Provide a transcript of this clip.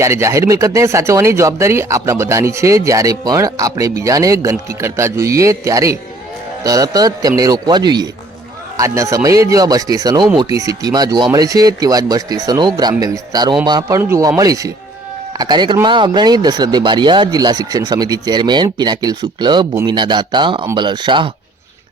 ત્યારે જાહેર મિલકતને સાચવવાની જવાબદારી આપણા બધાની છે. જ્યારે પણ આપણે બીજાને ગંદકી કરતા જોઈએ ત્યારે તરત જ તેમને રોકવા જોઈએ. આજના સમયે જેવા બસ સ્ટેશનો મોટી સિટીમાં જોવા મળે છે, તેવા જ બસ સ્ટેશનો ગ્રામ્ય વિસ્તારોમાં પણ જોવા મળે છે. આ કાર્યક્રમમાં અગ્રણી દશરથભાઈ બારિયા, જિલ્લા શિક્ષણ સમિતિ ચેરમેન પિનાકિલ શુક્લ, ભૂમિના દાતા અંબાલાલ શાહ.